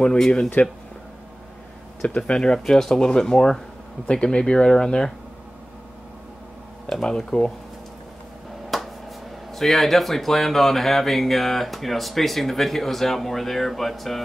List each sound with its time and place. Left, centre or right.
0.6 s speech: left
2.0 s speech: left
6.9 s speech: centre
8.6 s a sound: centre
9.5 s speech: centre